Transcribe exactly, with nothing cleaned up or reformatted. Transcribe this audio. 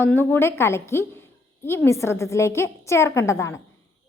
ഒന്നുകൂടെ കലക്കി ഈ മിശ്രിതത്തിലേക്ക് ചേർക്കേണ്ടതാണ്.